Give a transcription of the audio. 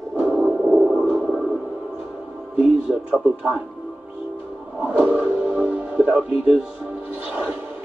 These are troubled times. Without leaders,